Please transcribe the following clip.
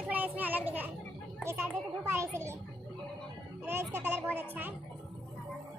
थोड़ा इसमें अलग दिख रहा है, ये साइड से धूप आ रही है इसलिए। इसका कलर बहुत अच्छा है।